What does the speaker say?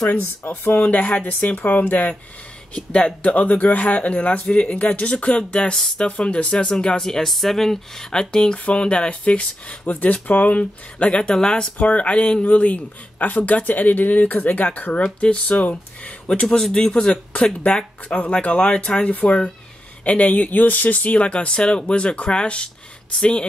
Friend's phone that had the same problem that the other girl had in the last video. And guys, just to clear up that stuff from the Samsung Galaxy S7, I think, phone that I fixed with this problem. Like at the last part, I forgot to edit it in because it got corrupted. So what you're supposed to do, you're supposed to click back like a lot of times before, and then you should see like a setup wizard crash thing.